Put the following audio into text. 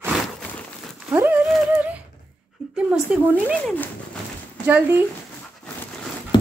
अरे अरे अरे अरे, इतनी मस्ती होनी नहीं लेना। जल्दी।